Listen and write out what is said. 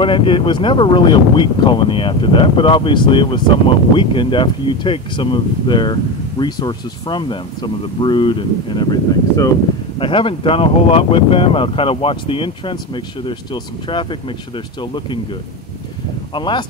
But it was never really a weak colony after that, but obviously it was somewhat weakened after you take some of their resources from them, some of the brood and everything. So I haven't done a whole lot with them. I'll kind of watch the entrance, make sure there's still some traffic, make sure they're still looking good. On last